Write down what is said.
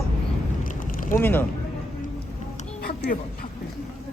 꼬미는? 탁 비벼봐, 탁 비벼.